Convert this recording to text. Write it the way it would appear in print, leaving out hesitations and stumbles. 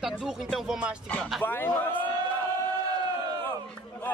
Tá duro, então vou mastigar. Vai mastigar.